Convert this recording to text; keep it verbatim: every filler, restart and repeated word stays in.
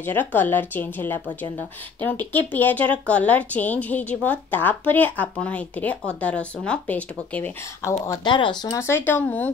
ପିଆଜର colour change ହେଲା ପର୍ଯ୍ୟନ୍ତ। ତେଣୁ ଟିକେ ପିଆଜର କଲର୍ ଚେଞ୍ଜ ହେଇଯିବ, ତାପରେ ଆପଣ ଏଥିରେ ଅଦା ରସୁଣ ପେଷ୍ଟ ପକାଇବେ। ଆଉ ଅଦା ରସୁଣ ସହିତ ମୁଁ।